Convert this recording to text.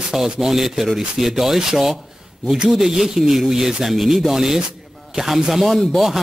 سازمان تروریستی داعش را وجود یک نیروی زمینی دانست که همزمان با.